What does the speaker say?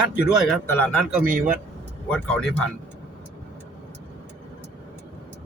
ดอยู่ด้วยครับ ตลาดนัดก็มีวัดเขานิพันธ์